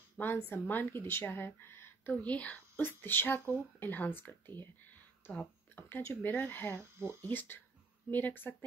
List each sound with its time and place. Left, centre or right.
0.5 s a woman's voice: left
2.2 s a woman's voice: left
6.8 s speech: right
7.2 s speech: left